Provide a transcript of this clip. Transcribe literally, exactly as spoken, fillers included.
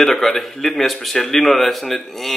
Det, der gør det lidt mere specielt. Lige nu er det sådan lidt.